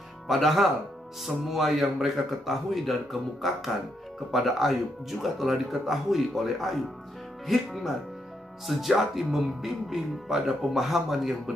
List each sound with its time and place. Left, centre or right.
0.3 s speech: centre